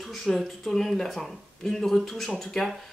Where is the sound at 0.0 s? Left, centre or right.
Centre.